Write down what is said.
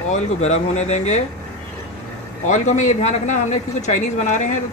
Oil को गर्म होने देंगे। ऑयल को हमें ये ध्यान रखना है, हमने क्योंकि चाइनीज़ बना रहे हैं तो।